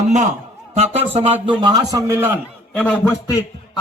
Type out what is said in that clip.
ઠાકોર સમાજનું મહાસંમેલન એમાં ઉપસ્થિત.